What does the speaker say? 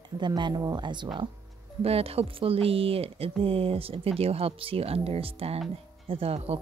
the manual as well. But hopefully this video helps you understand the whole